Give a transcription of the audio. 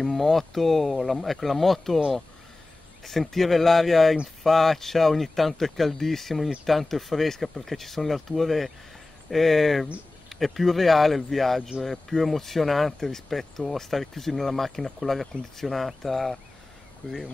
In moto, ecco, la moto, sentire l'aria in faccia, ogni tanto è caldissima, ogni tanto è fresca perché ci sono le alture, è più reale il viaggio, è più emozionante rispetto a stare chiusi nella macchina con l'aria condizionata, così.